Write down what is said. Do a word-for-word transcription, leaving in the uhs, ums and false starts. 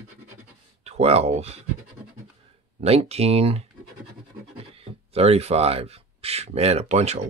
twelve, nineteen, thirty-five. Psh, man, a bunch of